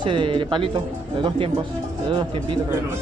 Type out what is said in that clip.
De palito, de dos tiempos, de dos tiempitos, creo.